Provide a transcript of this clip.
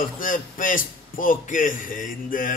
The best poke in the.